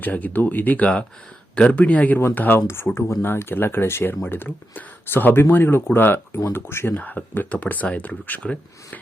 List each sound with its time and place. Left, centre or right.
0.0 s speech: left
2.6 s speech: left
6.9 s speech: left